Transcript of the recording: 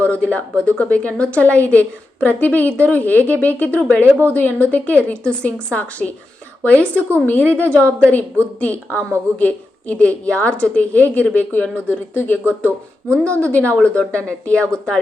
ಬರೋದಿಲ್ಲ, ಬದುಕಬೇಕೆನ್ನೋ ಛಲ ಇದೆ. ಪ್ರತಿಭೆ ಇದ್ದರೂ ಹೇಗೆ ಬೇಕಿದ್ರೂ ಬೆಳೆಯಬಹುದು ಎನ್ನುವುದಕ್ಕೆ ರಿತು ಸಿಂಗ್ ಸಾಕ್ಷಿ. ವಯಸ್ಸಿಗೂ ಮೀರಿದ ಜವಾಬ್ದಾರಿ, ಬುದ್ಧಿ ಆ ಮಗುಗೆ ಇದೆ. ಯಾರ ಜೊತೆ ಹೇಗಿರಬೇಕು ಎನ್ನುವುದು ರಿತುಗೆ ಗೊತ್ತು. ಮುಂದೊಂದು ದಿನ ಅವಳು ದೊಡ್ಡ ನಟಿಯಾಗುತ್ತಾಳೆ.